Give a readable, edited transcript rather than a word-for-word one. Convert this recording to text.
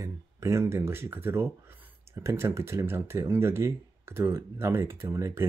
변형된 것이 그대로 팽창 비틀림 상태의 응력이 그대로 남아있기 때문에.